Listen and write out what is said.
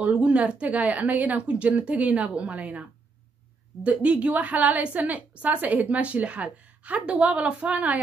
Oo lagu naar tegaayo, annaga inaan ku janno tegaynaaba umalaynaa. Dhiiggii waa xalaalaysanay, saasay ahayd maashili xaal. Hadda waaba la faanaya.